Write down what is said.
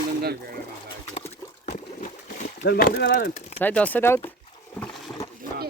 দেন বালতি মেলা দেন। সাইড দাও, সাইড দাও।